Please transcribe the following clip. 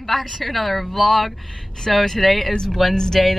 Back to another vlog. So today is Wednesday.